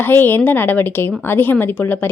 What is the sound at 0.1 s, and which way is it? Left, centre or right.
A woman's voice, left.